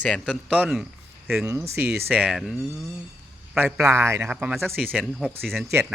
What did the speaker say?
400,000 ต้นๆถึง 400,000 ปลายๆนะครับ ประมาณสัก 460,000 470,000